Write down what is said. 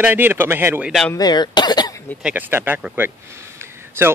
Good idea to put my head way down there. Let me take a step back real quick. So